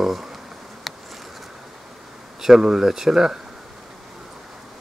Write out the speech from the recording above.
Celulele acelea.